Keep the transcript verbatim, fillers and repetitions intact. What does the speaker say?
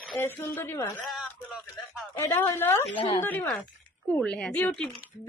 এ সুন্দরী মাছ, এটা হইলো সুন্দরী মাছ। কুল। বিউটি।